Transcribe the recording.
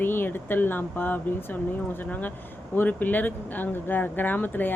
எடுத்துடலாம்ப்பா அப்படின்னு சொல்லி அவங்க சொன்னாங்க. ஒரு பில்லருக்கு அங்கே கிராமத்தில்.